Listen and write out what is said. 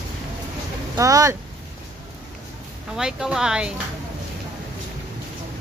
Tol! Kaway kaway.